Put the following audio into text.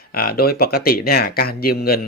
โดยปกติเนี่ยการยืมเงิน